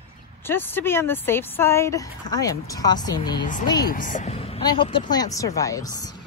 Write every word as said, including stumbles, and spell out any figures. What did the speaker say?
Just to be on the safe side, I am tossing these leaves, and I hope the plant survives.